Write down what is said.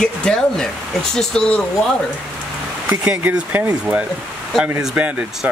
Get down there. It's just a little water. He can't get his panties wet. I mean his bandage, sorry.